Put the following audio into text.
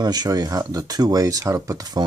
I'm going to show you the two ways how to put the phone.